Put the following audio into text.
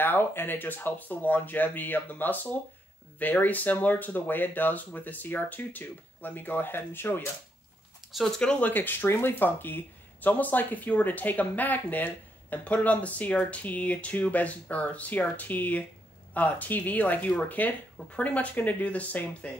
Out, and it just helps the longevity of the muscle, very similar to the way it does with the CR2 tube. Let me go ahead and show you. So it's going to look extremely funky. It's almost like if you were to take a magnet and put it on the CRT tube or CRT TV like you were a kid. We're pretty much going to do the same thing.